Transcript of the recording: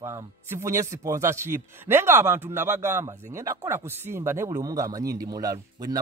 Sifunye sponsorship, naye ng'abantu nabagamba nze ngenda kukola ku Simba, naye buli omu ng'amanyi ndi mulalu. Bwe.